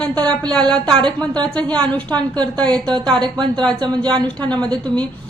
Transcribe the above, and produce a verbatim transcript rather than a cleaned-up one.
नंतर आपल्याला तारक मंत्राचंही अनुष्ठान करता येतं. तारक मंत्राचं म्हणजे अनुष्ठानामध्ये तुम्ही.